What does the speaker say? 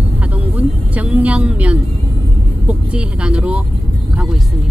하동군 정량면 복지회관으로 가고 있습니다.